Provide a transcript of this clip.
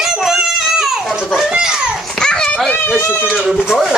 Attends, attends. Allez, c'est une heure quand même.